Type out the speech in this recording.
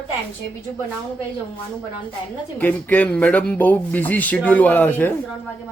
Time છે, બીજું બનાવવાનું કઈ જમવાનું બનાવવાનો ટાઈમ નથી. કેમ કે મેડમ બહુ બિઝી શેડ્યુલ વાળા છે. 3 વાગે.